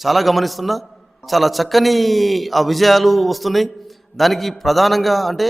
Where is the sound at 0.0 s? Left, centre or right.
Centre.